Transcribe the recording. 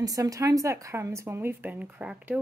And sometimes that comes when we've been cracked